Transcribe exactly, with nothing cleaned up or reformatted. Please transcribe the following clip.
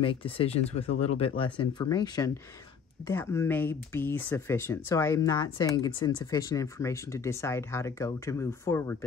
Make decisions with a little bit less information, that may be sufficient. So I am not saying it's insufficient information to decide how to go to move forward, but